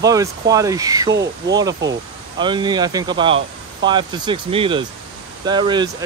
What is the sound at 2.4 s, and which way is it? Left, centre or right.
Speech, centre.